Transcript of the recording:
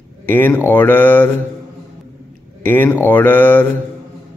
In order, in order.